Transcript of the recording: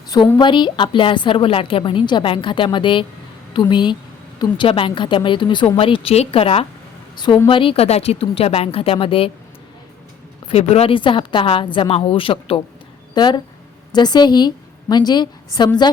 सोमवारी आपल्या सर्व लाडक्या बहिणींच्या बँक खात्यामध्ये तुम्ही तुमच्या बँक खात्यामध्ये तुम्ही सोमवारी चेक करा. सोमवारी कदाचित तुमच्या बँक खात्यामध्ये फेब्रुवारीचा हप्ता हा जमा होऊ शकतो. तर जसेही म्हणजे समजा.